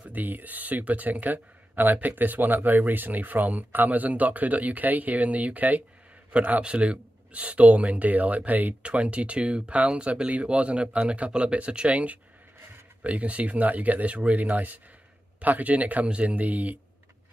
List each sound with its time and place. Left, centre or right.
0.1 s speech: right